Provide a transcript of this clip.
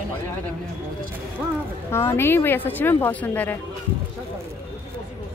हाँ नहीं भैया, सच में बहुत सुंदर है।